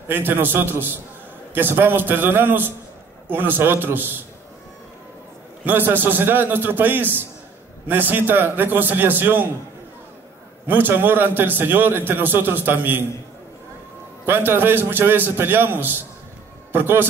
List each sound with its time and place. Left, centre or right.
0.1 s a man's voice: right
5.6 s a man's voice: right
10.7 s a man's voice: right
14.2 s a man's voice: right